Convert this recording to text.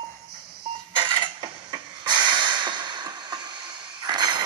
(no speech)